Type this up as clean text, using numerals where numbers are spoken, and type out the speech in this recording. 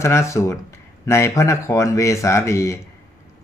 นสูตรในพระนครเวสาลี